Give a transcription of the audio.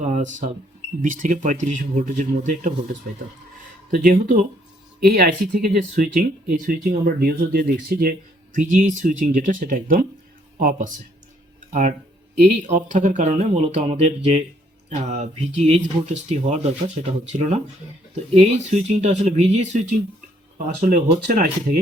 20 থেকে 35 ভোল্টেজের মধ্যে একটা ভোল্টেজ পাইতাম। তো যেহেতু এই আইসি থেকে যে সুইচিং, এই সুইচিং আমরা ডিএসও দিয়ে দেখছি যে ভিজিএইচ সুইচিং যেটা, সেটা একদম অফ আছে। আর এই অফ থাকার কারণে মূলত আমাদের যে ভিজিএইচ ভোল্টেজটি হওয়ার দরকার সেটা হচ্ছিল না। তো এই সুইচিংটা আসলে ভিজিএইচ সুইচিং আসলে হচ্ছে না আইসি থেকে।